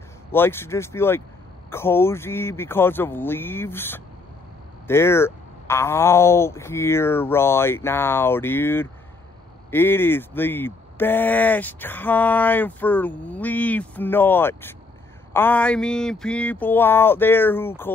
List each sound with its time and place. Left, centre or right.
0.3 s speech: centre